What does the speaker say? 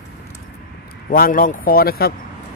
วางรองคอนะครับ